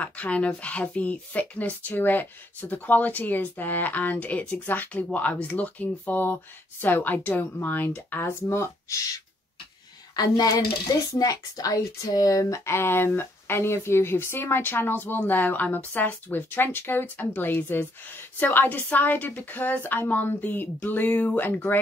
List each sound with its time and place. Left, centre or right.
0.0 s speech: left
10.1 s speech: left
12.7 s speech: left